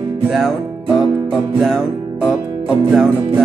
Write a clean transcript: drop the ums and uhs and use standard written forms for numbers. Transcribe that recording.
Down, up, up, down, up, up, down, up, down.